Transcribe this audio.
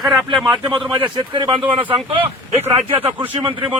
आपल्या माध्यमातून माझ्या शेतकरी बांधवांना सांगतो, एक राज्याचा कृषी मंत्री म्हणून.